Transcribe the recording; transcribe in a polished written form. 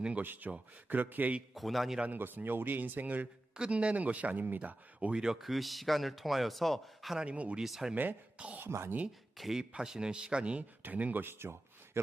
것이죠. 그렇게 이 고난이라는 것은요, 우리의 인생을 끝내는 것이 아닙니다. 오히려 그 시간을 통하여서 하나님은 우리 삶에 더 많이 개입하시는 시간이 되는 것이죠.